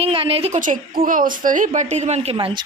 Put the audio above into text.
అనేది కొంచెం ఎక్కువగా వస్తుంది. బట్ ఇది మనకి మంచి.